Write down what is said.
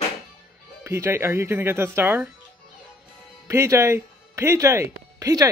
PJ, are you gonna get the star? PJ! PJ! PJ!